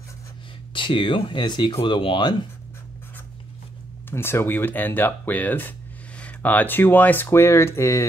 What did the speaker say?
2 is equal to 1. And so we would end up with 2y squared